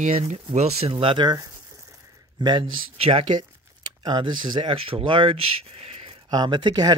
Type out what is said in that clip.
Wilson leather men's jacket. This is an extra large. I think I had